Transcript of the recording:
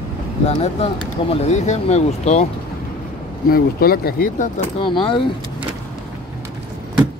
La neta, como le dije, me gustó. Me gustó la cajita, está toda madre.